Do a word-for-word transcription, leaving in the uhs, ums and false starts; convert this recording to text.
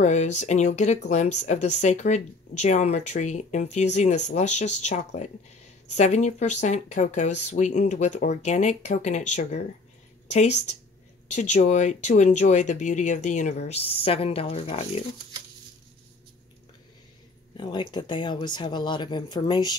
Rose, and you'll get a glimpse of the sacred geometry infusing this luscious chocolate. seventy percent cocoa sweetened with organic coconut sugar. Taste to joy to enjoy the beauty of the universe. seven dollar value. I like that they always have a lot of information.